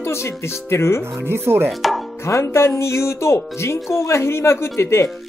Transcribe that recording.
都市って知ってる？何それ。簡単に言うと人口が減りまくってて、